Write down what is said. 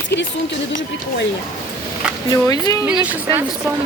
Рисунки, вони дуже прикольні. Люди никогда не вспомнят.